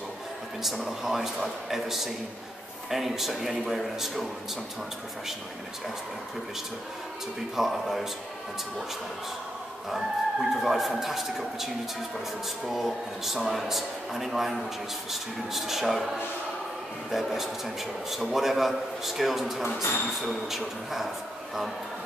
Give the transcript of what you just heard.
Have been some of the highest I've ever seen, certainly anywhere in a school, and sometimes professionally, and it's been a privilege to be part of those and to watch those. We provide fantastic opportunities both in sport and in science and in languages for students to show their best potential. So whatever skills and talents that you feel your children have,